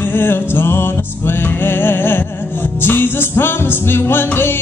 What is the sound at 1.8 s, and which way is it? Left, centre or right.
Music, left.